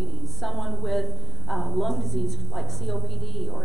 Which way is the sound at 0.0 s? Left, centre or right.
Centre.